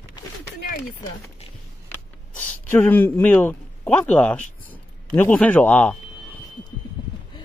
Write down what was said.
就是字面意思。就是没有瓜葛，你要跟我分手啊？